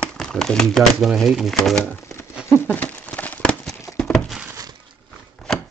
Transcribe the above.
I bet you guys gonna hate me for that.